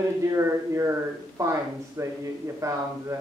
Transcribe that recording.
Your finds that you found.